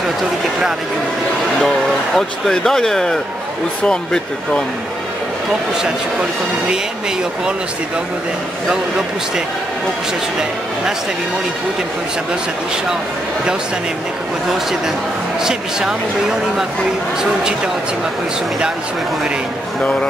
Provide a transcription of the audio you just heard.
Tolike prave ljude. Dobro. Hoćete i dalje u svom biti tom? Pokušat ću, koliko mi vrijeme i okolnosti dopuste, pokušat ću da nastavim onim putem kojim sam do sad išao, da ostanem nekako dosljedan sebi samome i onima koji, svojim čitaocima koji su mi dali svoje povjerenje. Dobro.